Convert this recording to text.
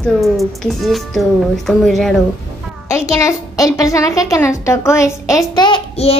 ¿Qué es esto? Está muy raro. El personaje que nos tocó es este y